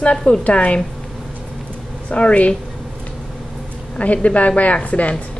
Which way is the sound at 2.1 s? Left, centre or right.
Left.